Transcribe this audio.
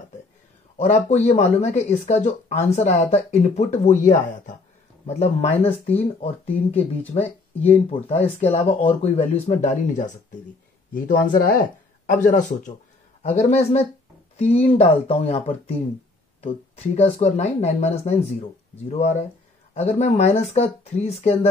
है। और आपको ये मालूम है कि इसका जो आंसर आया था इनपुट वो ये आया था, मतलब -3 और 3 के बीच में ये इनपुट था, इसके अलावा और कोई वैल्यू इसमें डाली नहीं जा सकती थी। यही तो आंसर आया है। अब जरा सोचो, अगर मैं इसमें 3 डालता हूं, यहां पर 3, तो 3 का square 9, 9 minus 9 0, 0 आ रहा है। अगर मैं माइनस का 3 इसके अंदर